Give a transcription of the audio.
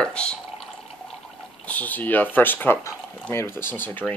Works. This is the first cup I've made with it since I drained.